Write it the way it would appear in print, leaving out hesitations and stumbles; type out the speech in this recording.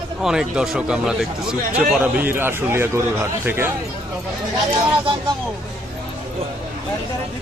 অনেক দর্শক আমরা দেখতেছি, উপচে পড়া ভিড় আশুলিয়া গরুর হাট থেকে।